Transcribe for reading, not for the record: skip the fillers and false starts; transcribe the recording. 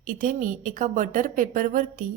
इथे मी एका बटर पेपरवरती.